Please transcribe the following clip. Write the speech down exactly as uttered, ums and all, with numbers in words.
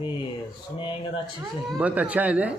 सुने आएंगे तो अच्छे से। बहुत अच्छा है ना।